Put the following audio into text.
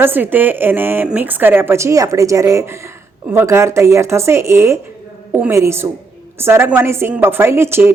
સરસ રીતે એને મિક્સ કર્યા પછી આપણે જ્યારે વઘાર તૈયાર થશે એ ઉમેરીશું. સરગવાની સિંગ બફાયેલી જ છે.